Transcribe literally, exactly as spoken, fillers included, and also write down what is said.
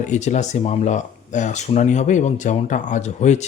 এজলাসে মামলা শুনানি হবে এবং যেমনটা আজ হয়েছে।